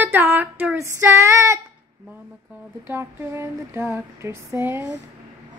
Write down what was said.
The doctor said. Mama called the doctor and the doctor said.